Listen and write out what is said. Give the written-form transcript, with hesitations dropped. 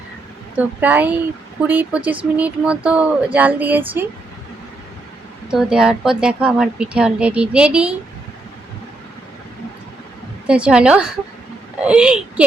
তো প্রায় 20-25 মিনিট মতো জাল দিয়েছি। তো দেওয়ার পর দেখো আমার পিঠে অলরেডি রেডি। তো চলো।